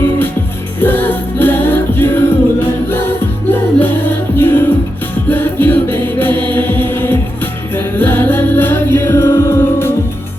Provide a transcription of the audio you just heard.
Love, love you, love, love, love, love you, love you, baby. La la la love you.